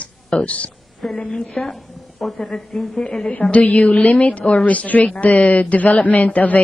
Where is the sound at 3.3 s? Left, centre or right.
Left.